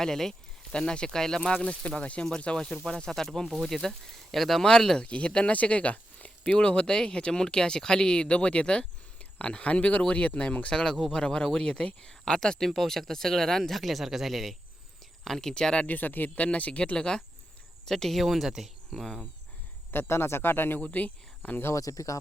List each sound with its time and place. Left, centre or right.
0.0 s speech: centre
0.7 s speech: centre
3.1 s speech: centre
4.9 s speech: left; by 14.5 s centre
15.2 s speech: centre
15.9 s speech: left; by 17.2 s centre
17.8 s speech: centre
18.9 s speech: centre
20.1 s speech: left
20.8 s speech: left
21.7 s speech: left